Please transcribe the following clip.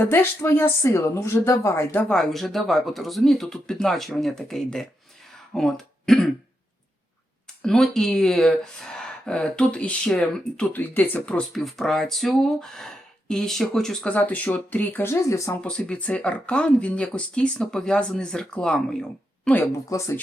Де ж твоя сила? Ну вже давай, давай, вже давай. От розумієте, тут підначування таке йде. От. Ну і тут йдеться про співпрацю. І ще хочу сказати, що трійка жезлів сам по собі цей аркан, він якось тісно пов'язаний з рекламою. Ну, якби в класичному.